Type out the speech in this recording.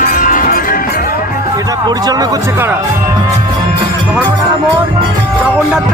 এটা পরিচালনা করছে কারা? ধর্মডাঙ্গা মোড় জগন্নাথ।